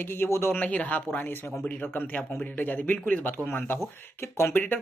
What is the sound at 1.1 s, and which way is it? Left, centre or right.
Speech, left.